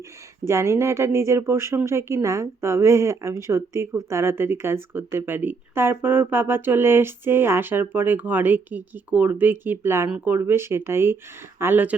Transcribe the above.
জানি না এটা নিজের প্রশংসা কি না, তবে আমি সত্যিই খুব তাড়াতাড়ি কাজ করতে পারি। তারপর ওর পাপা চলে এসছে, আসার পরে ঘরে কি কি করবে, কি প্ল্যান করবে সেটাই আলোচনা।